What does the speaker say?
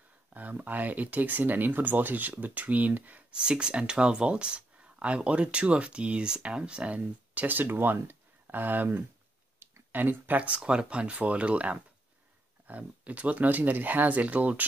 It takes in an input voltage between 6 and 12 volts. I've ordered two of these amps and tested one, and it packs quite a punch for a little amp. It's worth noting that it has a little